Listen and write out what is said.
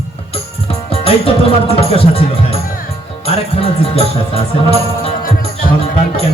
এই তো তোমার জিজ্ঞাসা ছিল। হ্যাঁ, আরেকখানা জিজ্ঞাসা আছে না? সন্তান কেন?